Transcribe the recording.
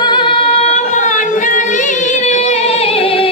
ମଣ୍ଡଳୀରେ।